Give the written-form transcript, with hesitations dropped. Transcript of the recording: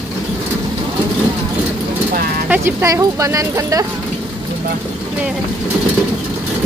ໃຫ້ຊິຖ່າຍຮູບບ່ອນນັ້ນກ່ອນເດີ. ແມ່ນ.